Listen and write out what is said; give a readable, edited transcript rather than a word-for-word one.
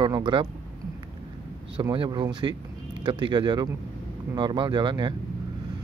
Chronograph semuanya berfungsi, ketiga jarum normal jalan ya.